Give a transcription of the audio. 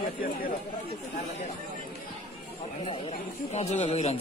कहाँ जोगा गइरहन्छ।